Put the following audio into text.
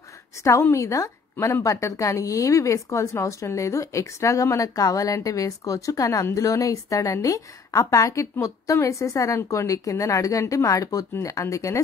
Stove మీద మనం butter కానీ ఏవి వేసుకోవాల్సిన అవసరం లేదు. ఎక్స్ట్రాగా మనకు కావాలంటే వేసుకోవచ్చు, కానీ అందులోనే ఇస్తాడండి. ఆ ప్యాకెట్ మొత్తం వేసేసారనుకోండి కింద అడుగంటే మాడిపోతుంది. అందుకనే.